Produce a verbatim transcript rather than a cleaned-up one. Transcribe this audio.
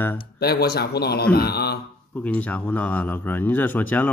别给我瞎胡闹，老板啊！不给你瞎胡闹啊，老哥，你这说捡漏。